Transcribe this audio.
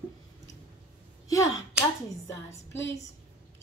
Yeah, that is that. Please.